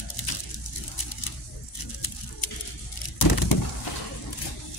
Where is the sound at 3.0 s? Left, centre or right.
Left.